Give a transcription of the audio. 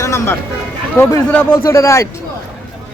Number. কবির যেটা বলছে ওটা রাইট।